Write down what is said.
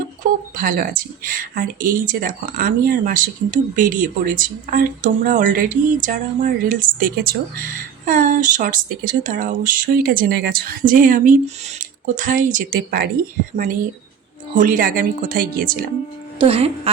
খুব ভালো আছি। আর এই যে দেখো, আমি আর মাসি কিন্তু বেরিয়ে পড়েছি। আর তোমরা অলরেডি যারা আমার রিলস দেখেছো, শর্টস দেখেছো, তারা অবশ্যই এটা জেনে গেছো যে আমি কোথায় যেতে পারি, মানে হোলির আগে আমি কোথায় গিয়েছিলাম। তো হ্যাঁ,